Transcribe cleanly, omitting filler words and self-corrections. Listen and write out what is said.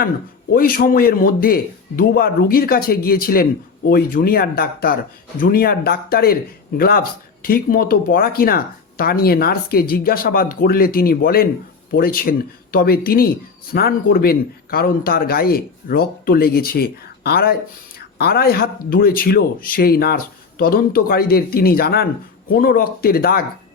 ওই সময়ের মধ্যে দুবার রুগীর কাছে গিয়েছিলেন ওই junior doctor. Junior ডাক্তারের গ্লাভস ঠিকমতো পরা কিনা তা নিয়ে নার্সকে জিজ্ঞাসাবাদ করলে তিনি বলেন, পড়েছেন, তবে তিনি স্নান করবেন, কারণ তার গায়ে রক্ত লেগেছে। 2.5 হাত দূরে ছিল সেই নার্স। তদন্তকারীদের তিনি জানান, কোনো রক্তের দাগ।